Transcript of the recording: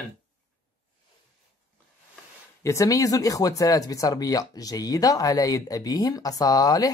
يتميز الإخوة الثلاث بتربية جيدة على يد أبيهم الصالح.